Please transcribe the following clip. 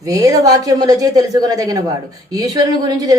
వేద వాక్యములచే తెలుసుకునదగిన వాడు. ఈశ్వరుని గురించి.